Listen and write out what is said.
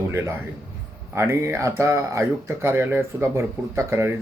आहे आणि आता आयुक्त कार्यालयातसुद्धा भरपूर तक्रारी.